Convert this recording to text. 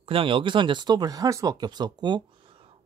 그냥 여기서 이제 스톱을 할 수밖에 없었고.